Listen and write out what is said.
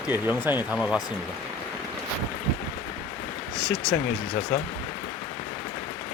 영상에 담아봤습니다. 시청해 주셔서.